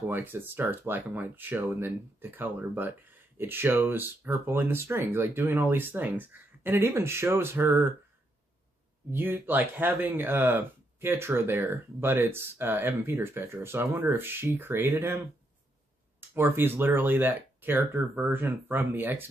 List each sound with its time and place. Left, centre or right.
0.1 s speech: right
9.1 s speech: right